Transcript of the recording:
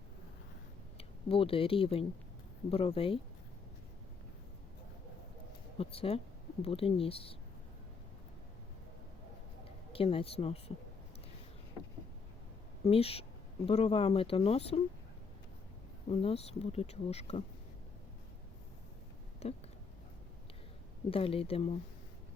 Буде рівень бровей. Оце буде ніс. Кінець носу. Між бровами та носом у нас будуть вушка. Так. Далі йдемо.